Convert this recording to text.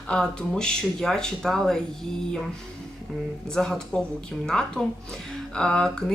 Тому що я читала її "Загадкову кімнату".